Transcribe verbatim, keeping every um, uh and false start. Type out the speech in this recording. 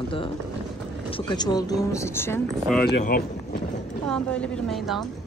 Çok aç olduğumuz için. Sadece hap. Hemen böyle bir meydan.